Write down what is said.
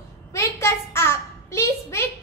Wake us up. Please wake.